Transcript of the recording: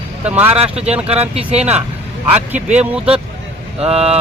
तर महाराष्ट्र जनक्रांती सेना अख्खी बेमुदत.